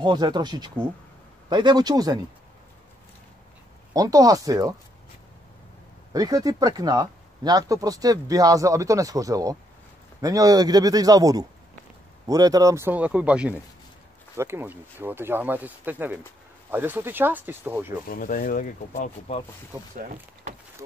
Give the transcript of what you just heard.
Hoře trošičku. Tady to je očouzený. On to hasil. Rychle ty prkna, nějak to prostě vyházel, aby to neschořelo. Neměl, kde by teď vzal vodu. Voda je teda, tam jsou jako bažiny. To je taky možný. Jo, teď nevím. A kde jsou ty části z toho, že jo? Podle mě tady někdo taky kopal, kopal, pak si kop sem.